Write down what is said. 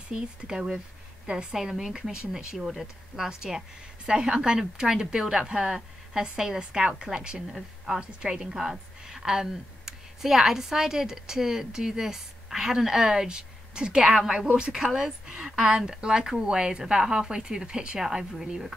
To go with the Sailor Moon commission that she ordered last year. So I'm kind of trying to build up her Sailor Scout collection of artist trading cards. So yeah, I decided to do this. I had an urge to get out my watercolours, and like always, about halfway through the picture, I really regret.